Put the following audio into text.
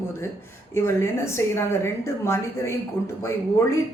போது இவர்கள் என்ன செய்கிறாங்க? ரெண்டு மனிதரையும் கொண்டு போய் ஒளி.